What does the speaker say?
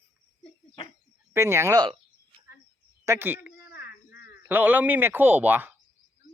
เป็นหยังแล้ว ตะกี้ ลาวมีแมคโครบ่